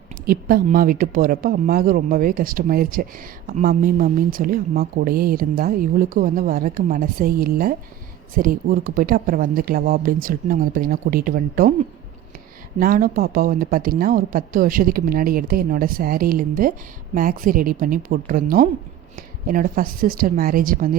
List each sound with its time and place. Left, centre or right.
0.3 s speech: right
12.8 s speech: right